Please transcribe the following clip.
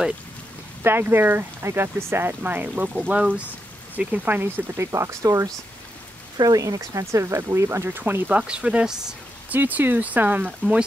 Bag there. I got this at my local Lowe's. So you can find these at the big box stores. Fairly inexpensive, I believe under 20 bucks for this. Due to some moisture